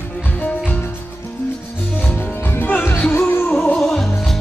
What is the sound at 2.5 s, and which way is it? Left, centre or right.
Music, left.